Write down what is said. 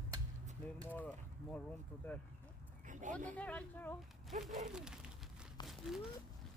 Need more room to there. Go to there, Alcher. Oh.